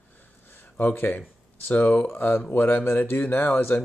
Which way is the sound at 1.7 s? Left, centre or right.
Left.